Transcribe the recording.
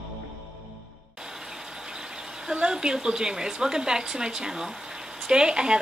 Hello beautiful dreamers, welcome back to my channel. Today I have